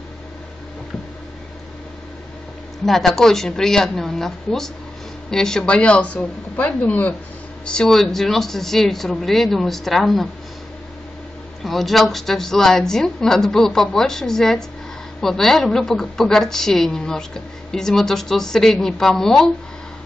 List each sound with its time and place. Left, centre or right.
2.8 s a woman's voice: centre; by 7.2 s left
7.6 s a woman's voice: centre
11.6 s a woman's voice: centre